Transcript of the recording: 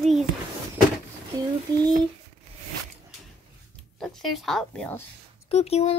These Scooby. Look, there's Hot Wheels. Scoop, you want